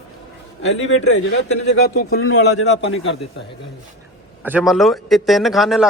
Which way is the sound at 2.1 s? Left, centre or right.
Left.